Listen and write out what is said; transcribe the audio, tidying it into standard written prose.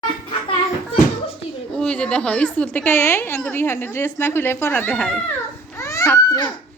ওই যে দেখো, স্কুল থেকে এই আঙ্গুর ইহানে ড্রেস না খুলে পড়া দেখায় ছাত্র।